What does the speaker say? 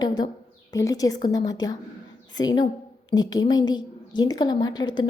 అవుదాం, పెళ్లి చేసుకుందాం ఆద్య. శ్రీను, నీకేమైంది? ఎందుకలా మాట్లాడుతున్నావు?